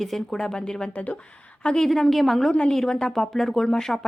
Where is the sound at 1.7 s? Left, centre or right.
Centre.